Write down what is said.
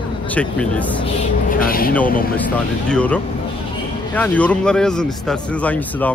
çekmeliyiz. Yani yine 10-15 tane diyorum. Yani yorumlara yazın isterseniz hangisi daha